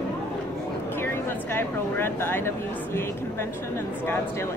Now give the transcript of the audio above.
Carrie with SkyPro. We're at the IWCA convention in Scottsdale,